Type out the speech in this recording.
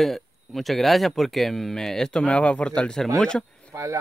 Muchas gracias porque esto me va a fortalecer mucho.